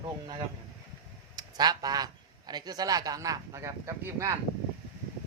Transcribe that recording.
ทุ่งนะครับ สาปลาอันนี้คือศาลากลางน้ำนะครับกับทีมงาน